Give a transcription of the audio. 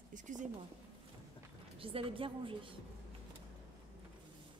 Excusez-moi. Je les avais bien rangés.